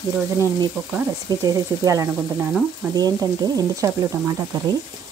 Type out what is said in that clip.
ఈరోజు నేను మీకు ఒక రెసిపీ చేసి చూపించాలనుకుంటున్నాను. అది ఏంటంటే ఎండు చేపలు టమాటా కర్రీ.